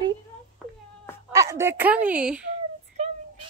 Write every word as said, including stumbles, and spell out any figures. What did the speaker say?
Ah, they're coming.